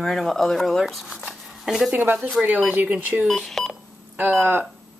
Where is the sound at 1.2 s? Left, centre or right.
Centre.